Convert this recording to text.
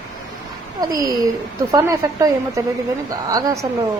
అది తుఫాన్ ఎఫెక్టో ఏమో తెలియదు కానీ బాగా అసలు.